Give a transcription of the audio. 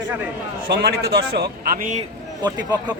সম্মানিত দর্শক, আমি কর্তৃপক্ষ।